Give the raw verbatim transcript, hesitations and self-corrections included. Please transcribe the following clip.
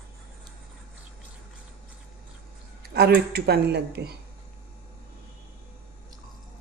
আরও একটু পানি লাগবে।